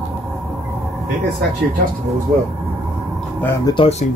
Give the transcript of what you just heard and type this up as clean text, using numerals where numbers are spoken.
It is actually adjustable as well. The dosing